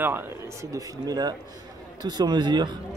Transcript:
J'essaie de filmer là, tout sur mesure.